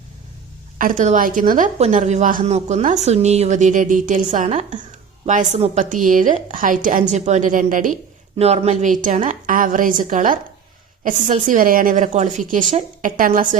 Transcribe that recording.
അടുത്തത് വായിക്കുന്നത് പുനർവിവാഹം നോക്കുന്ന സുന്നി യുവതിയുടെ ഡീറ്റെയിൽസ് ആണ്. വയസ്സ് 37, ഹൈറ്റ് 5.2 അടി, നോർമൽ വെയിറ്റ് ആണ്, average colour, SSLC വരെയാണ് ഇവരെ ക്വാളിഫിക്കേഷൻ. എട്ടാം ക്ലാസ്.